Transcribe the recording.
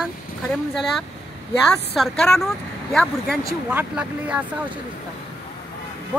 खरें म्हणून जाल्यार ह्या सरकारानूच ह्या भुरग्यांची वाट लागली आसा अशें दिसता.